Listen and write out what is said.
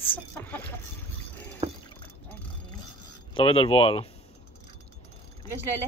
Ça va de le voir, là. Là, je le laisse.